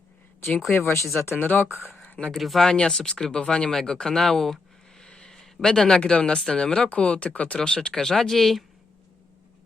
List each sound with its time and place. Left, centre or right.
0.7 s speech: left
1.5 s speech: left
2.1 s speech: centre
2.4 s speech: centre
2.6 s speech: centre
5.0 s a sound: centre
5.6 s speech: centre
7.7 s speech: centre